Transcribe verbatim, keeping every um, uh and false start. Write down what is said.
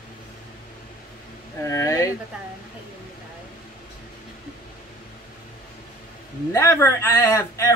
Alright. Ilan ba tayo? Nakailan na tayo? Never I have ever.